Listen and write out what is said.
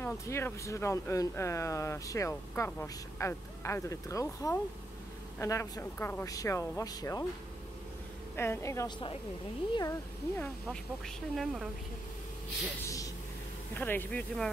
Want hier hebben ze dan een Shell carwash uit de drooghal. En daar hebben ze een carwash Shell wasshell. En dan sta ik weer hier. Ja, wasbox nummertje 6. Ik ga deze beauty maar.